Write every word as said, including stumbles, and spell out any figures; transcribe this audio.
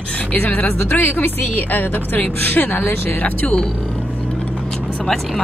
Jedziemy teraz do drugiej komisji, do której przynależy Rafciu. Głosować i ma.